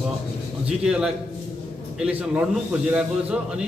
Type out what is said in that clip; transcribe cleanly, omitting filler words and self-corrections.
जिटिएलाई election लड्नु खोजिरहेको छ। अनि।